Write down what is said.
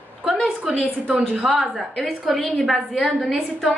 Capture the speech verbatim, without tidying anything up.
Quando eu escolhi esse tom de rosa, eu escolhi me baseando nesse tom.